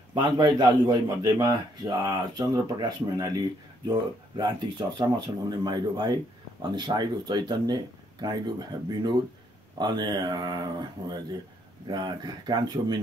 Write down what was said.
पाँच भाइ दाजुभाइ मध्येमा चन्द्रप्रकाश मैनाली जो राजनीतिक चर्चामा छन् उनी माइलो भाइ, अनि साइलो चैतन्य, काइलो विनोद, अनि कान्छो।